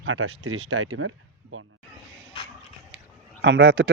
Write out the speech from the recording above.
28-30টা আইটেমের বর্ণনা। আমরা এতটা।